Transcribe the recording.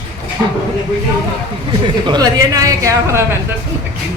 കൊതിയനായ cameraman.